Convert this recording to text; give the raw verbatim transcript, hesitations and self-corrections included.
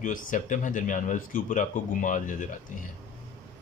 जो सेप्टम है दरमियान वाला, उसके ऊपर आपको गुमाद नज़र आते हैं।